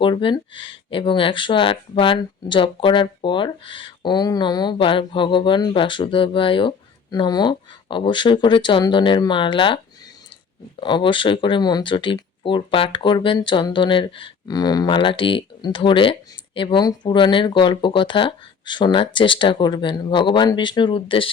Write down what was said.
করবেন এবং 108 বার জপ করার পর ওং নমো ভগবান বাসুদেবায় নমঃ অবশ্যই করে চন্দনের মালা, অবশ্যই করে মন্ত্রটি পাঠ করবেন চন্দনের মালাটি ধরে এবং পুরাণের গল্প কথা শোনার চেষ্টা করবেন। ভগবান বিষ্ণুর উদ্দেশ্যে।